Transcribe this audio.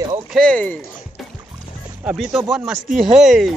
Okay. अभी तो बहुत मस्ती है।